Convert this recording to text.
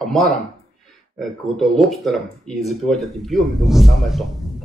омарам, какого-то лобстерам и запивать этим пивом, я думаю, самое то.